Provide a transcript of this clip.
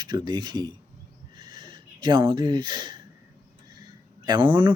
দেখি যে আমাদের এমন।